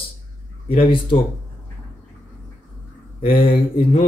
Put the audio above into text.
Irabistop.